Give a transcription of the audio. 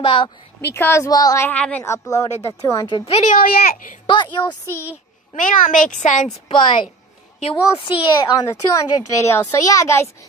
About because, well, I haven't uploaded the 200 video yet, but you'll see. May not make sense, but you will see it on the 200 video. So yeah, guys.